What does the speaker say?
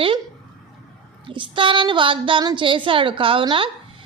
ఇస్తానని వాగ్దానం చేశాడు. కావున.